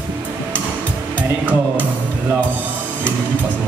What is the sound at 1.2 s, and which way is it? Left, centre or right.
Music, right.